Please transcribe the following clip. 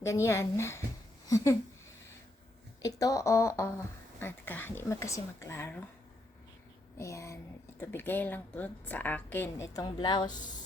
Ganyan. Ito, oo. At ka, hindi man kasi maklaro. Ayan. Ito, bigay lang to sa akin. Itong blouse.